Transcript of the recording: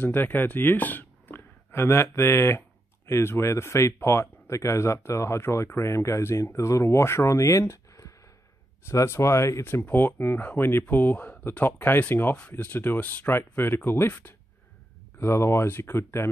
And decades of use. And that there is where the feed pipe that goes up to the hydraulic ram goes in. There's a little washer on the end. So that's why it's important when you pull the top casing off is to do a straight vertical lift, because otherwise you could damage.